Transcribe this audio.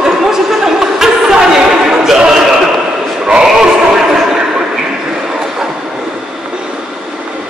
Так может, это мы сами? Да. Здравствуйте, приходите.